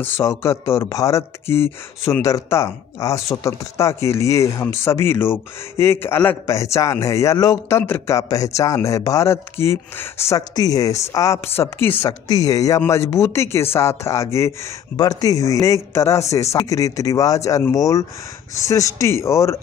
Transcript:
शौकत और भारत की सुंदरता आज स्वतंत्रता के लिए हम सभी लोग एक अलग पहचान है या लोकतंत्र का पहचान है। भारत की शक्ति है, आप सबकी शक्ति है। या मजबूती के साथ आगे बढ़ती हुई अनेक तरह से रीति रिवाज, अनमोल सृष्टि और।